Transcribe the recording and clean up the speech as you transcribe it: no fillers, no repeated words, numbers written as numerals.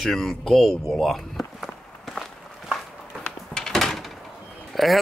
Kouvola. Eihän.